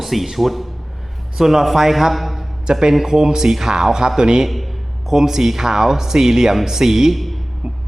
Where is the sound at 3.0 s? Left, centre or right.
Centre.